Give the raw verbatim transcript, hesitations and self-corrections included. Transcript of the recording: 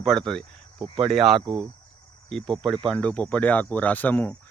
పడుతుంది. పుప్పొడి ఆకు, ఈ పుప్పొడి పండు, పుప్పొడి ఆకు రసము.